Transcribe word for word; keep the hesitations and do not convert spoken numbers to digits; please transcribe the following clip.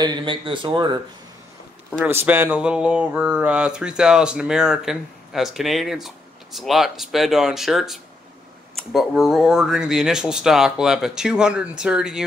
Ready to make this order. We're gonna spend a little over uh, three thousand American as Canadians. It's a lot to spend on shirts, but we're ordering the initial stock. We'll have a two hundred thirty